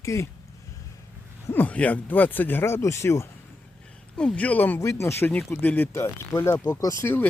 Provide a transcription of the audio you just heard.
Ну, як 20 градусів. Ну, бджолам видно, що нікуди літати. Поля покосили.